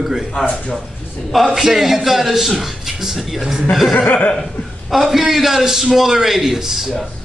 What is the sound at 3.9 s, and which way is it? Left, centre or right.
Speech, left.